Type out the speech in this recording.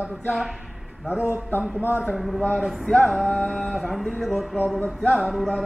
Narottam Kumar सकर्वारस्य शाण्डिल्यगोत्रोभवस्य Anuradha.